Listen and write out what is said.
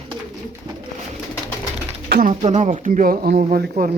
Kanatlarına baktım, bir anormallik var mı?